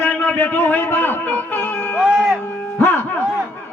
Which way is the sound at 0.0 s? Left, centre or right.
Left.